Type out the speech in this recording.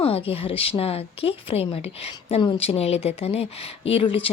ಹಾಗೆ ಅರಿಶಿನ ಹಾಕಿ ಫ್ರೈ ಮಾಡಿ. ನಾನು ಮುಂಚೆನೇ ಹೇಳಿದ್ದೆ ತಾನೇ, ಈರುಳ್ಳಿ.